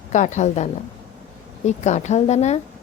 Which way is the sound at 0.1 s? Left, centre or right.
Left.